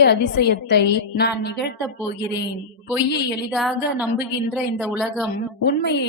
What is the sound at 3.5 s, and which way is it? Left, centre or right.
A woman's voice, centre.